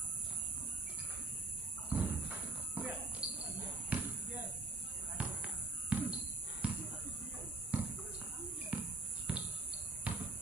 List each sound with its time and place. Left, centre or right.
1.9 s a sound: right
3.2 s cricket: right
3.9 s basketball bounce: right
5.1 s basketball bounce: right
8.7 s basketball bounce: right